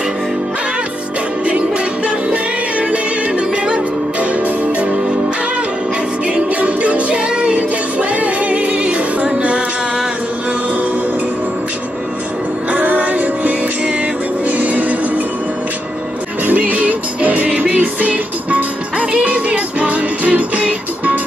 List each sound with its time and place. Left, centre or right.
1.4 s music: right
6.2 s music: right
12.7 s music: right
14.6 s music: right
16.4 s music: right